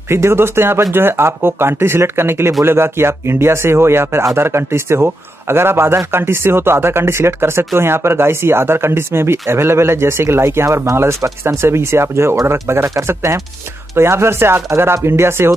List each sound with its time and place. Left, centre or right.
0.1 s a man's voice: right
11.4 s a man's voice: right